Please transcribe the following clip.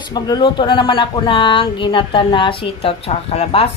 Magluluto na naman ako ng ginata na sitaw tsaka kalabasa.